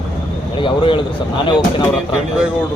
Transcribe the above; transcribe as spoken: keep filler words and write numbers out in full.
ಬೆಳಿಗ್ಗೆ ಅವರು ಹೇಳಿದ್ರು ಸರ್, ನಾನೇ ಹೋಗ್ತೀನಿ ಅವ್ರ ಹತ್ರ. ಕೆಂಪೇಗೌಡರು.